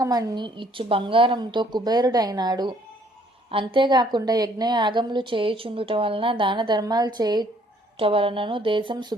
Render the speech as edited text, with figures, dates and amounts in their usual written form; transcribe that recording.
ఇచ్చు బంగారముతో కుబేరుడైనాడు. అంతేకాకుండా యజ్ఞయాగములు చేయుచుండుట వలన, దాన ధర్మాలు చేయుట వలనను దేశం.